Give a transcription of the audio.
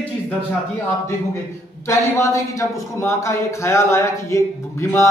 चीज दर्शाती है, आप देखोगे। पहली बात है कि जब उसको माँ का ये ख्याल आया कि ये बीमार।